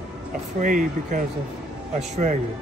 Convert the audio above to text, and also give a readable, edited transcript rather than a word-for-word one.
Afraid because of Australia.